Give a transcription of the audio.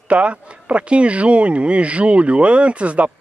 Para que em junho, em julho, antes da